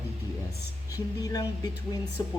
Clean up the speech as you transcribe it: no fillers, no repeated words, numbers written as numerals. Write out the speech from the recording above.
DDS. Hindi lang between supporters.